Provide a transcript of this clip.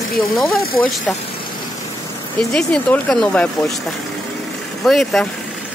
Новая почта. И здесь не только новая почта. Вы это.